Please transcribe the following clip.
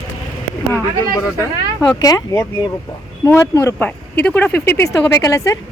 Design ಬರುತ್ತೆ. ₹33. ₹33. ಇದು ಕೂಡ 50 ಪೀಸ್ ತೊಗೋಬೇಕಲ್ಲ ಸರ್?